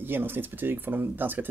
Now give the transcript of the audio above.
Genomsnittsbetyg från de danska.